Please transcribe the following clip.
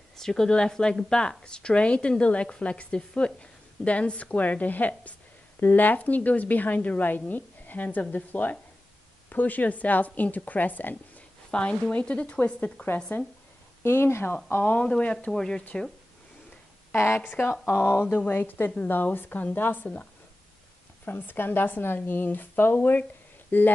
Circle the left leg back. Straighten the leg, flex the foot. Then square the hips. Left knee goes behind the right knee. Hands off the floor. Push yourself into crescent. Find the way to the twisted crescent. Inhale all the way up toward your two. Exhale all the way to that low Skandasana. From Skandasana, lean forward.